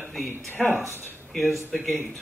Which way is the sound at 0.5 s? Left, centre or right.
Left.